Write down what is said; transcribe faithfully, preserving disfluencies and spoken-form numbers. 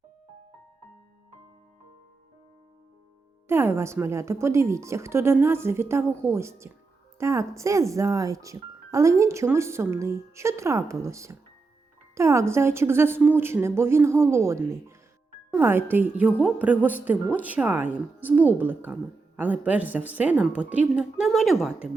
Вітаю вас, малята, подивіться, хто до нас завітав у гості. Так, це зайчик, але він чомусь сумний. Що трапилося? Так, зайчик засмучений, бо він голодний. Давайте його пригостимо чаєм з бубликами. Але перш за все нам потрібно намалювати.